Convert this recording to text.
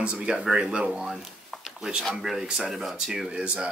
Ones that we got very little on, which I'm really excited about too, is